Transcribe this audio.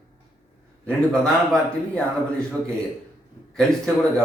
రెండు ప్రధాన పార్టీలు ఈ ఆంధ్రప్రదేశ్లో కలిస్తే కూడా.